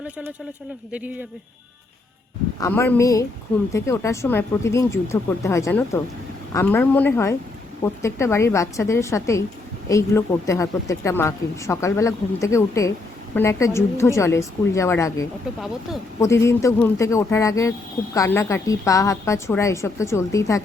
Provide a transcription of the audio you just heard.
চলো চলো চলো চলো, দেরি হয়ে যাবে। আমার মেয়ে ঘুম থেকে ওঠার সময় প্রতিদিন যুদ্ধ করতে হয় জানো তো। আমার মনে হয় প্রত্যেকটা বাড়ির বাচ্চাদের সাথেই এইগুলো করতে হয় প্রত্যেকটা মাকে। সকালবেলা ঘুম থেকে উঠে মানে একটা যুদ্ধ চলে স্কুল যাওয়ার আগে। অটো পাবো তো? প্রতিদিন তো ঘুম থেকে ওঠার আগে খুব কান্নাকাটি, পা হাত পা ছোড়া এসব তো চলতেই থাকে।